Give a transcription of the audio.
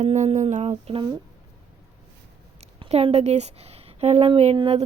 വന്നൊന്ന് നോക്കണം. കണ്ടോ ഗൈസ്, വെള്ളം വീഴുന്നത്.